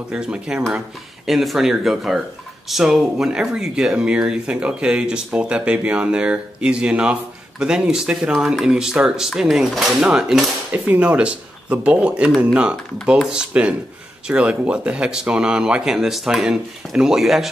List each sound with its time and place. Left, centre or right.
0.1 s speech: centre